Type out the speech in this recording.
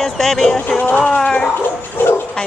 Yes, baby, yes you are. I